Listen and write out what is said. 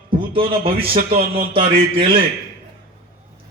ಭೂತೋನ ಭವಿಷ್ಯತ್ತು ಅನ್ನುವಂಥ ರೀತಿಯಲ್ಲಿ.